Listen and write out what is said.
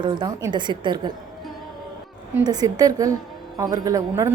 தான் இந்த சித்தர்கள். இந்த சித்தர்கள் அவர்களை உணர்ந்த.